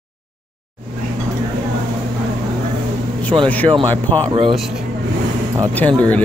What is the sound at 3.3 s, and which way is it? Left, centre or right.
Speech, centre.